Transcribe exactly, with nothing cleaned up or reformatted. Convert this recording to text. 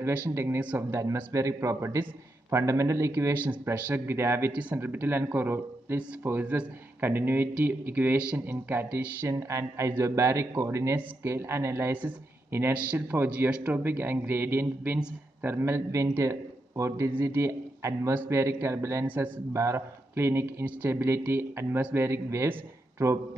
Techniques of the atmospheric properties, fundamental equations, pressure, gravity, centripetal and Coriolis forces, continuity equation in Cartesian and isobaric coordinate, scale analysis, inertial for geostrophic and gradient winds, thermal wind, vorticity, atmospheric turbulences, baroclinic instability, atmospheric waves, tropic.